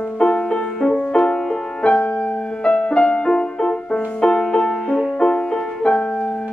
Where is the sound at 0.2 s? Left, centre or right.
Left.